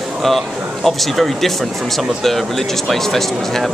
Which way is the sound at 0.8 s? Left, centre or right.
Centre.